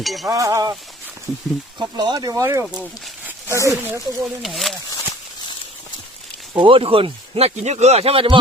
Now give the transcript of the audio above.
โอ้ ทุกคน น่ากินเยอะเกินใช่ไหม